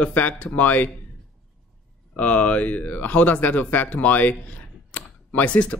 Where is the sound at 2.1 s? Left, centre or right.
Centre.